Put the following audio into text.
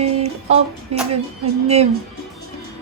Aferin annem.